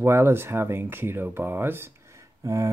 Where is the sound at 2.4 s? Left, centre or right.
Right.